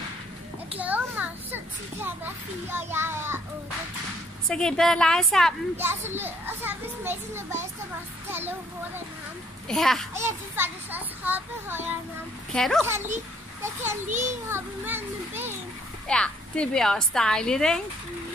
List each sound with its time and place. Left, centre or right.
0.7 s children playing: centre
4.5 s a child's voice: centre
14.0 s a child's voice: right
14.5 s a child's voice: centre
16.1 s a child's voice: centre